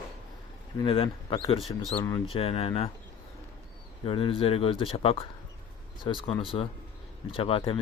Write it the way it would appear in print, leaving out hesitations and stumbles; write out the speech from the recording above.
Çünkü neden? Bakıyoruz şimdi sorunun CNN'e. Gördüğünüz üzere gözde çapak söz konusu. Şimdi çapağı temiz.